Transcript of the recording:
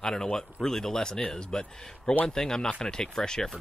I don't know what really the lesson is, but for one thing, I'm not going to take fresh air for